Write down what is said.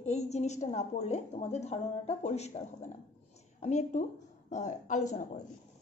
এই জিনিসটা না পড়লে তোমাদের ধারণাটা পরিষ্কার হবে না। আমি একটু আলোচনা করে দিই।